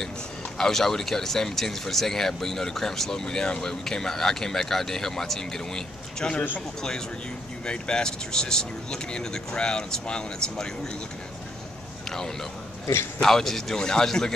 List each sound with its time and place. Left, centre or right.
0.6 s speech: centre
7.6 s speech: left
13.2 s speech: centre